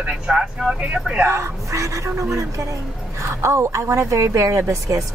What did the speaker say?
Thanks for asking. What can I get for you? Fred, I don't know what I'm getting. Oh, I want a very berry hibiscus.